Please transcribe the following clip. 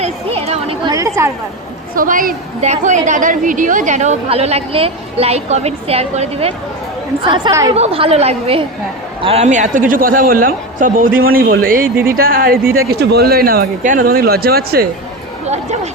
এসেছি, এরা অনেক এটা চারবার। সবাই দেখো এই দাদার ভিডিও, যেন ভালো লাগলে like comment share করে দিবে। আশা করবো ভালো লাগবে। হ্যাঁ, আর আমি এত কিছু কথা বললাম, সব বৌদিমণি বললো, এই দিদিটা আর এই দিদিটা কিছু বললোই না আমাকে। কেন তোমাদের লজ্জা পাচ্ছে? লজ্জা।